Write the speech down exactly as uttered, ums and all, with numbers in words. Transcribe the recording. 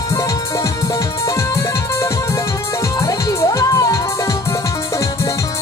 আরে কি বলো?